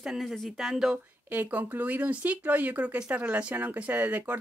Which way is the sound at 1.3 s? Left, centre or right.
Right.